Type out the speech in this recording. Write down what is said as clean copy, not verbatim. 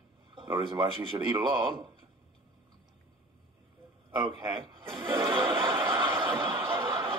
No reason why she should eat alone. Okay.